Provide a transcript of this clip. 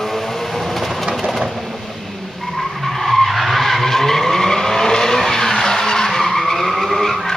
(no speech)